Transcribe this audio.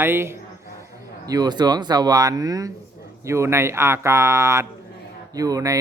ย อยู่สวงสวรรค์ อยู่ในอากาศ อยู่ใน